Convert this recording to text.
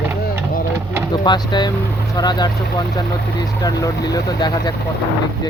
তো first time Swaraj 855 3 star load নিল। তো দেখা যাক প্রথম দিক দিয়ে।